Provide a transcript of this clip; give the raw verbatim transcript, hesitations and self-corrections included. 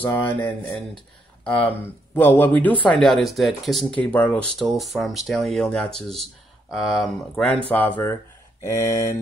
On and and um, well, what we do find out is that Kissin' Kate Barlow stole from Stanley Yelnats' um, grandfather, and.